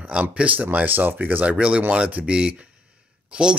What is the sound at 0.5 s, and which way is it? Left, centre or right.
Speech, right.